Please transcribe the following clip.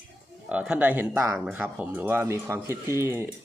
ท่านใดเห็นต่างนะครับผมหรือว่ามีความคิดที่